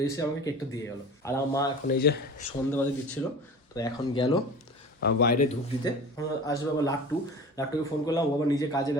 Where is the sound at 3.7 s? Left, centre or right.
Centre.